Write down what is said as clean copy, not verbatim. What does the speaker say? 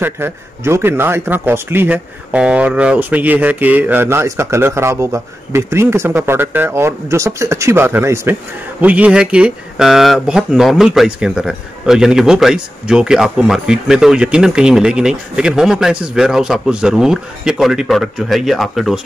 Set है जो कि ना इतना कॉस्टली है और उसमें ये है कि ना इसका कलर ख़राब होगा, बेहतरीन किस्म का प्रोडक्ट है। और जो सबसे अच्छी बात है ना इसमें वो ये है कि बहुत नॉर्मल प्राइस के अंदर है, यानी कि वो प्राइस जो कि आपको मार्केट में तो यकीनन कहीं मिलेगी नहीं, लेकिन home appliances ware house आपको ज़रूर ये क्वालिटी प्रोडक्ट जो है ये आपके डोर।